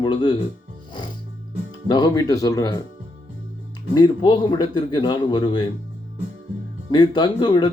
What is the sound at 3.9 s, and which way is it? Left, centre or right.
Speech, centre.